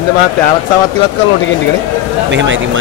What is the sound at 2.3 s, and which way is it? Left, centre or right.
Speech, right.